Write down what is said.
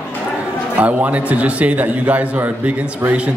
I wanted to just say that you guys are a big inspiration.